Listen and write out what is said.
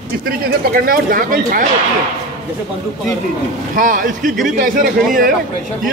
इस तरीके से पकड़ना है और जहाँ कहीं फायर होती है, जैसे बंदूक। जी जी जी, हाँ, इसकी ग्रिप ऐसे रखनी है।